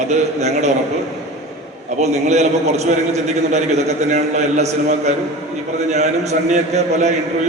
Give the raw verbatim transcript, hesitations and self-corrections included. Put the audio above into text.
അത് ഞങ്ങളുടെ ഉറപ്പ്. അപ്പോൾ നിങ്ങൾ ചിലപ്പോൾ കുറച്ച് പേരെങ്കിലും ചിന്തിക്കുന്നുണ്ടായിരിക്കും, ഇതൊക്കെ തന്നെയാണല്ലോ എല്ലാ സിനിമാക്കാരും. ഈ പറഞ്ഞ ഞാനും സണ്ണിയൊക്കെ പല ഇന്റർവ്യൂ.